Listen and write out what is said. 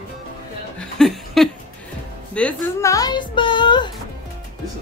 This is nice, boo. This is